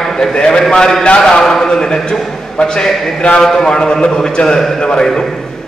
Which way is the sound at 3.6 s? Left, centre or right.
Left.